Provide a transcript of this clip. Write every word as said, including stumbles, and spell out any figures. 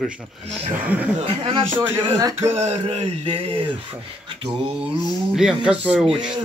Точно. Анатольевна. Королев, кто Лен, как твое отчество?